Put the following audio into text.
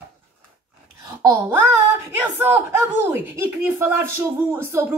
Olá, eu sou a Bluey e queria falar-vos sobre